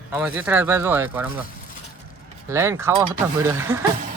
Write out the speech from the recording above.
આમાં તીર્થરાજભાઈ જો એકવાર આમ જો લઈને ખાવા હતો મળ્યો.